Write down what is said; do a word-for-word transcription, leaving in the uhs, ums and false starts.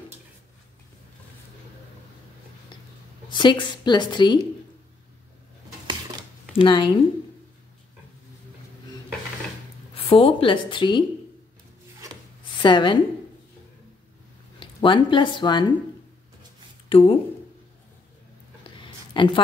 six plus three, nine, four plus three, seven, one plus one, two, and five.